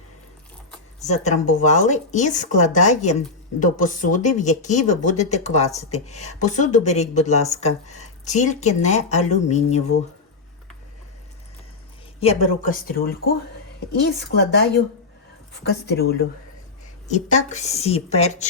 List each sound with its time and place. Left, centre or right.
1.0 s speech: centre
12.2 s speech: centre
15.9 s speech: left